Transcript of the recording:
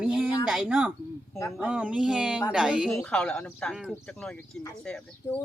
มีแฮงใดเนาะ เออ มีแฮงใด หุงข้าวแล้วเอาน้ำตาลคลุกจักหน่อยก็กินก็แซ่บเลย